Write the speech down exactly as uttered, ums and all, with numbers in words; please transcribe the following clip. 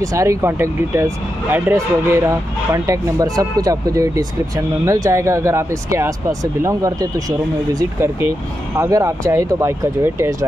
सारी contact details, address वगैरह, contact number सब कुछ आपको जो है डिस्क्रिप्शन में मिल जाएगा। अगर आप इसके आसपास से बिलोंग करते हैं तो शोरूम में विजिट करके अगर आप चाहे तो बाइक का जो है टेस्ट ड्राइव।